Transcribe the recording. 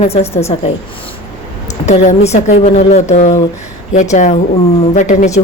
असतं सकाळी. तर मी सकाळी बनवलं होतं याच्या वाटाण्याची.